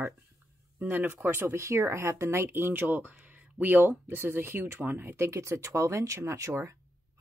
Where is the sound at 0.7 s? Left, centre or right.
Right.